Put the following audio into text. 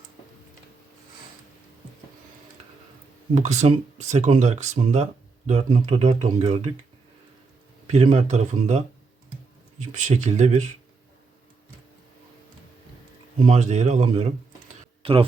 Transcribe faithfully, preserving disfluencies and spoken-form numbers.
Bu kısım sekonder kısmında dört nokta dört ohm gördük. Primer tarafında hiçbir şekilde bir ohmaj değeri alamıyorum. Trafo.